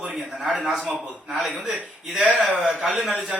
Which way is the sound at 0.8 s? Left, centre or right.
Right.